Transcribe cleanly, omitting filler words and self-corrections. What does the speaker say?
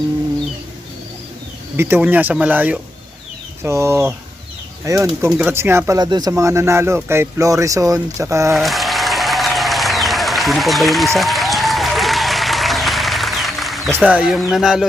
Bitaw niya sa malayo. So, ayun, congrats nga pala dun sa mga nanalo kay Florison, tsaka sino pa ba yung isa? Basta yung nanalo.